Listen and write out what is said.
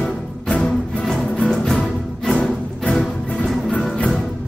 (no speech)